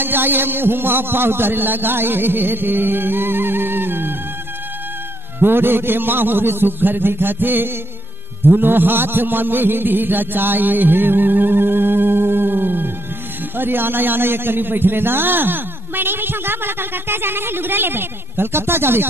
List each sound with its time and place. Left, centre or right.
0.0 s a man's voice: right
5.4 s a man's voice: right
8.5 s a sound: right
13.6 s a man's voice: right